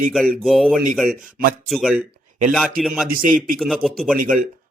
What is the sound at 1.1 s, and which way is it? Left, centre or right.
Speech, right.